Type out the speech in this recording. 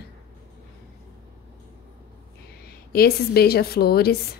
Esses beija-flores.